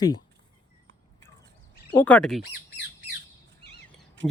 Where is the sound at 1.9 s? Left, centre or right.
Centre.